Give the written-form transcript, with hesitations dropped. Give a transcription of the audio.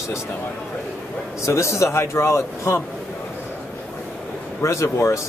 System. So this is a hydraulic pump reservoir.